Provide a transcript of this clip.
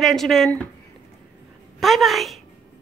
Benjamin. Bye-bye.